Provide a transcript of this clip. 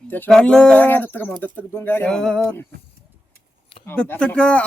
काल दत्तक. दत्तक.